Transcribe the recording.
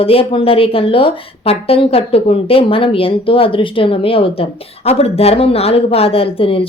హృదయ పుండరీకంలో పట్టం కట్టుకుంటే మనం ఎంతో అదృష్టమే అవుతాం. అప్పుడు ధర్మం నాలుగు పాదాలతో నిలిచి.